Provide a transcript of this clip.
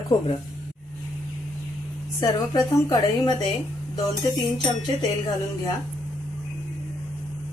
खोबरं. सर्वप्रथम कढईमध्ये 2 ते 3 चमचे तेल घालून घ्या.